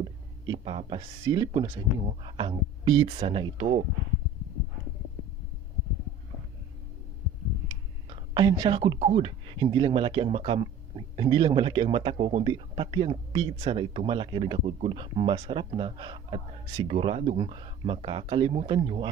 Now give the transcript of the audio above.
Ipapasilip ko na sa inyo ang pizza na ito. Ayan siya, kakudkod. Hindi lang malaki ang mata ko, kundi pati ang pizza na ito malaki rin, kakudkod. Masarap na at siguradong makakalimutan nyo.